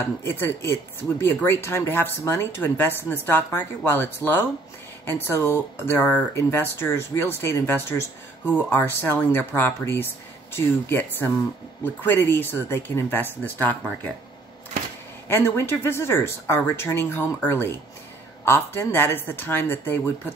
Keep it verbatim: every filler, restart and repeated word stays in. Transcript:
Um, it's a, it would be a great time to have some money to invest in the stock market while it's low. And so there are investors, real estate investors, who are selling their properties to get some liquidity so that they can invest in the stock market. And the winter visitors are returning home early. Often that is the time that they would put